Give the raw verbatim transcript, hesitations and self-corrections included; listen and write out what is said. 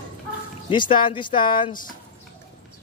Distance, distance.